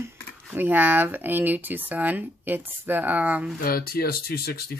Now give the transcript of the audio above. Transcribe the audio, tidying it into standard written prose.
We have a new Twosun. It's the TS264.